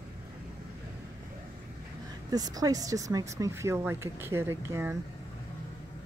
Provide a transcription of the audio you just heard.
This place just makes me feel like a kid again.